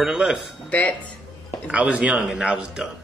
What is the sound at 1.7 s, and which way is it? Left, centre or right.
Speech, centre.